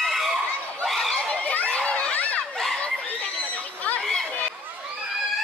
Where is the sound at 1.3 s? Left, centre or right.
Left.